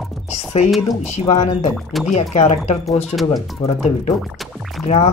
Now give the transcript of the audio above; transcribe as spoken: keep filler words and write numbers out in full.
സേതു ശിവാനന്ദൻ പുതിയ ക്യാരക്ടർ പോസ്റ്ററുകൾ പുറത്തുവിട്ടു.